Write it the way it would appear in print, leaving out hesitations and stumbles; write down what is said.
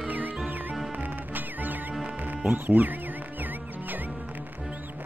Uncool.